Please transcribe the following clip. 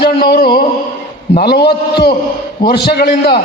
ರಾಜಣ್ಣವರು 40 ವರ್ಷಗಳಿಂದ.